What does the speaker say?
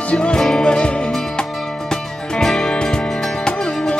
Your way.